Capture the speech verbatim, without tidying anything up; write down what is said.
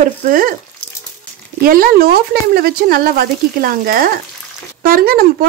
பருப்பு எல்லாம் லோ ஃப்ளேமில் வச்சு நல்லா வதக்கிக்கலாங்க. பாருங்க, நம்ம.